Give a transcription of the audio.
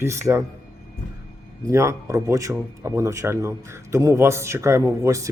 Після дня робочого або навчального. Тому вас чекаємо в гості.